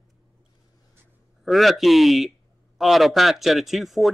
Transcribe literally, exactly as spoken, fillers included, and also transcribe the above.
Rookie auto patch at a two forty.